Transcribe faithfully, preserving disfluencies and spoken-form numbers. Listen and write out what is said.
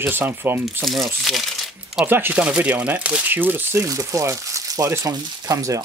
Just some from somewhere else as well. I've actually done a video on that, which you would have seen before I, well, this one comes out.